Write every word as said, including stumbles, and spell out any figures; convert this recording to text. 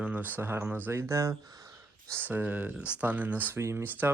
Воно все гарно зайде, все стане на свої місця.